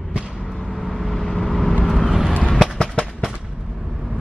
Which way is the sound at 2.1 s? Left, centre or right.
Centre.